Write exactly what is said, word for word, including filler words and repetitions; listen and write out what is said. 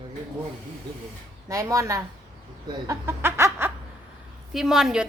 ม่อนที่ ไหนม่อนนะ ใต้ พี่ม่อนอยู่